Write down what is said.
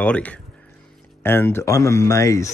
And I'm amazed.